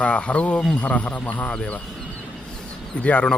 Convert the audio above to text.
హరోం హర హర మహాదేవ. ఇది అరుణ.